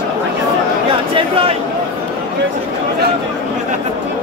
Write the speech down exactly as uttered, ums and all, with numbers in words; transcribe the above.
Yeah, James.